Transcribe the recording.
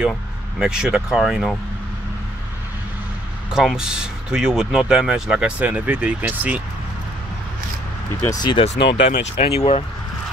Make sure the car, you know, comes to you with no damage. Like I said in the video, you can see there's no damage anywhere.